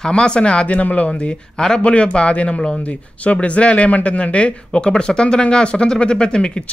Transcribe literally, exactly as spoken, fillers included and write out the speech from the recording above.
Hamas అనే ఆధీనంలో ఉంది, అరబ్బుల యొక్క ఆధీనంలో ఉంది. సో ఇప్పుడు ఇజ్రాయెల్ ఏమంటుందంటే, ఒకప్పుడు స్వతంత్రంగా స్వతంత్ర ప్రతిపత్తి మీకు.